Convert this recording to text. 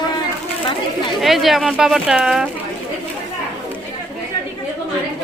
এই যে আমার বাবাটা।